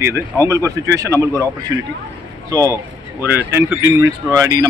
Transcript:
இது அவங்களுக்கு ஒரு சுச்சுவேஷன், நம்மளுக்கு ஒரு ஆப்பர்ச்சுனிட்டி. ஸோ ஒரு 10-15 மினிட்ஸ் முன்னாடி.